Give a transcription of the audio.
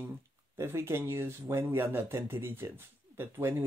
That we can use when we are not intelligent, but when